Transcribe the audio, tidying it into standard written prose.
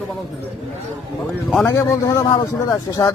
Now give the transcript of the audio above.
অনেকে বলতেছে তো ভালো ছিল আজকে।